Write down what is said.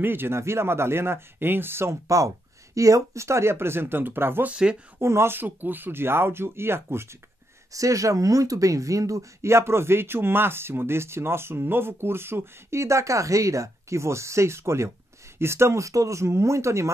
Mídia, na Vila Madalena, em São Paulo. E eu estarei apresentando para você o nosso curso de áudio e acústica. Seja muito bem-vindo e aproveite o máximo deste nosso novo curso e da carreira que você escolheu. Estamos todos muito animados.